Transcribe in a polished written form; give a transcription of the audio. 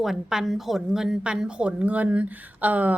วนปันผลเงินปันผลเงิน